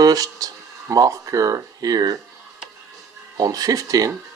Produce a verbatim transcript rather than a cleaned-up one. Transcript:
First marker here on fifteen.